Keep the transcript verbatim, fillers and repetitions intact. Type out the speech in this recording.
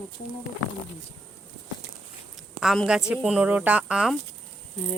আম গাছে পনেরোটা আম।